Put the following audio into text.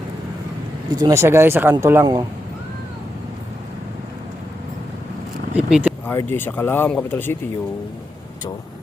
Dito na siya guys, sa kanto lang oh. Ipit RJ sa Kalam, Capital City yo. So.